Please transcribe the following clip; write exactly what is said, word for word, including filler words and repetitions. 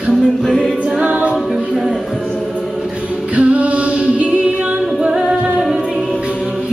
Come and lay down your head. Come ye unworthy.